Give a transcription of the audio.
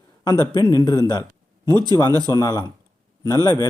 அந்த பெண் நின்றிருந்தாள். மூச்சு வாங்க சொன்னாலாம். நல்ல வேலை.